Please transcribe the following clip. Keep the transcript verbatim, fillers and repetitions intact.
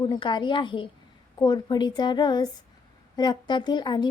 गुणकारी आहे. कोरफडीचा रस रक्तातील आणि.